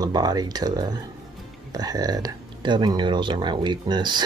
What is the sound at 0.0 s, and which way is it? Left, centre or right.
Speech, centre.